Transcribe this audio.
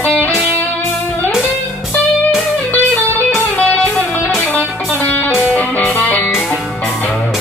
(no speech)